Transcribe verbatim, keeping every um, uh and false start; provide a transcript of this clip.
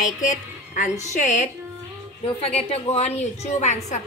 Like it and share it. Don't forget to go on YouTube and subscribe.